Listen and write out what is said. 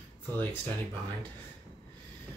Fully extending behind.